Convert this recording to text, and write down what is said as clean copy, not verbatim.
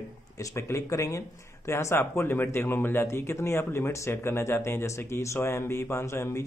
इस पर क्लिक करेंगे तो यहाँ से आपको लिमिट देखने को मिल जाती है, कितनी आप लिमिट सेट करना चाहते हैं, जैसे कि 100 MB, 500 MB।